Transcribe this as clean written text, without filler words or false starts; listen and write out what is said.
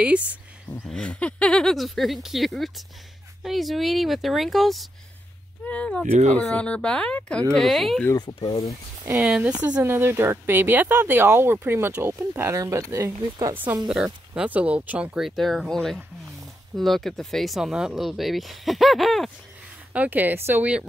Face. It's very cute. Hi, sweetie, with the wrinkles. And lots of color on her back. Okay. Beautiful, beautiful pattern. And this is another dark baby. I thought they all were pretty much open pattern, but we've got some that are... That's a little chunk right there. Holy. Look at the face on that little baby. Okay, so we're